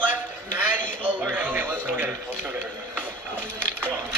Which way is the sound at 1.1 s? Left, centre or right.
Right.